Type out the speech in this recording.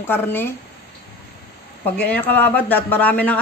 Karne. Pag yan nakababad at marami ng